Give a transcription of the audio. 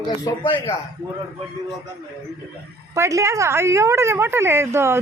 सोपं आहे का? पडली असं एवढं मोठं.